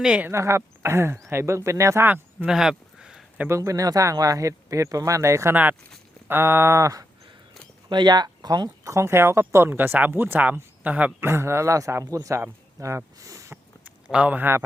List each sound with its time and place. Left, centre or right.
0.0 s speech: centre
0.3 s speech: right
2.0 s speech: right
2.5 s a sound: centre
3.5 s speech: right
7.9 s speech: right; by 11.1 s centre
11.2 s speech: right
14.1 s speech: centre